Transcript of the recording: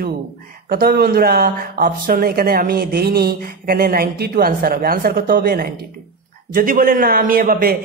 কত হবে বন্ধুরা? অপশন এখানে আমি দেইনি, এখানে 92 আনসার হবে। আনসার কত হবে? 92। যদি বলেন না আমি এভাবে